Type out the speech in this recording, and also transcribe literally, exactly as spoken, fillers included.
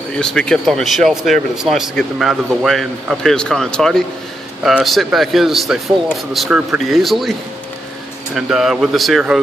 They used to be kept on a shelf there, but it's nice to get them out of the way, and up here is kind of tidy. Uh, setback is they fall off of the screw pretty easily, and uh, with this air hose